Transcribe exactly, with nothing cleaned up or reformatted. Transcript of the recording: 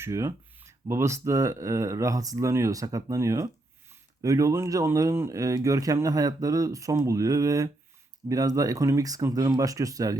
Babası da e, rahatsızlanıyor, sakatlanıyor. Öyle olunca onların e, görkemli hayatları son buluyor ve biraz daha ekonomik sıkıntıların baş gösterdiği.